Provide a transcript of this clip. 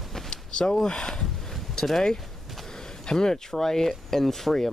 So, today, I'm going to try and free him.